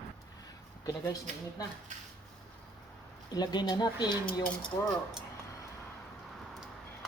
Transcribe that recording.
Okay na guys, mainit na. Ilagay na natin yung pork.